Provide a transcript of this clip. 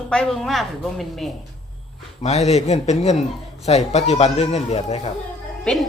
ไปเบิ่งมาเพิ่นบ่แม่นแม่ หมายเลขเงินเป็นเงินใส่ปัจจุบันหรือเงินแบบใดครับ เป็น